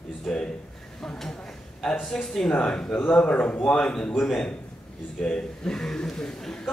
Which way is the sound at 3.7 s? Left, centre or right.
Centre.